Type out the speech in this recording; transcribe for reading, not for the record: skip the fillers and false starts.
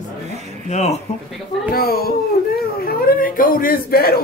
No. No. How did it go this bad?